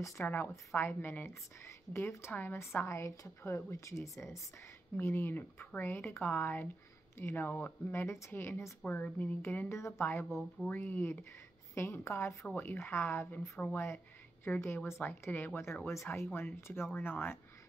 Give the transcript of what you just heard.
Start out with 5 minutes. Give time aside to put with Jesus, meaning pray to God, meditate in his word, meaning get into the Bible, read, thank God for what you have and for what your day was like today, whether it was how you wanted it to go or not.